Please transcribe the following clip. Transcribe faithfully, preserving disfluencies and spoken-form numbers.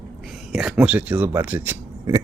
Jak możecie zobaczyć.